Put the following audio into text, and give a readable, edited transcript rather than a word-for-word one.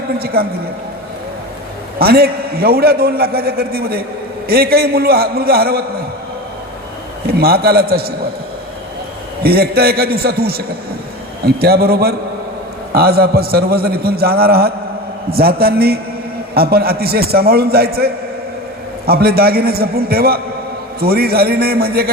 डिपार्टमेंटची कामगिरी आहे. अनेक एवढ्या 2 लाखाच्या गर्दीमध्ये एकही मुलगा हरवत नाही. हे महाकालाचा आशीर्वाद आहे. हे एकटा एका दिवसात होऊ शकत नाही. आणि त्याबरोबर आज आपण सर्वजण इथून जाणार आहात. जाताना आपण अतिशय सांभाळून जायचंय. आपले दागिने जपून ठेवा. चोरी झाली नाही म्हणजे काय?